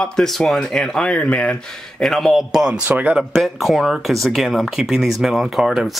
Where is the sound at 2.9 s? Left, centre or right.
Centre.